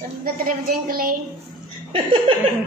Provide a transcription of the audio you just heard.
Happy birthday, Bajrang.